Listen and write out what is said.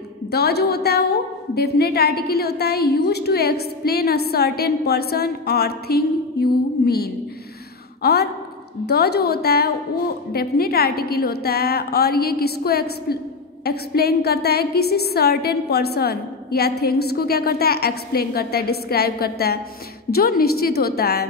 The जो होता है वो डेफिनेट आर्टिकल होता है, use to explain a certain person or thing you mean. और द जो होता है वो डेफिनेट आर्टिकल होता है और ये किसको एक्सप्लेन करता है, किसी सर्टेन पर्सन या थिंग्स को क्या करता है, एक्सप्लेन करता है, डिस्क्राइब करता है, जो निश्चित होता है।